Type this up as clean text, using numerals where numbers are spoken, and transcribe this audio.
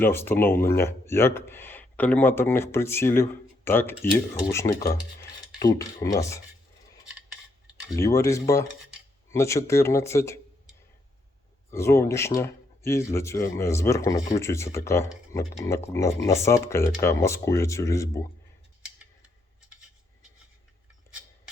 Для встановлення як коліматорних прицілів, так і глушника. Тут у нас ліва різьба на 14, зовнішня, і для цього зверху накручується така насадка, яка маскує цю різьбу.